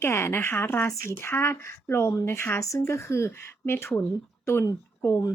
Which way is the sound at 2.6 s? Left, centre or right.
Left.